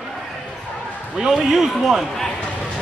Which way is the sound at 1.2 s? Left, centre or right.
Centre.